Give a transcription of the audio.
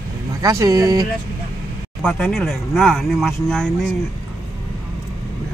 Terima kasih. Tempat ini. Nah, ini masnya ini.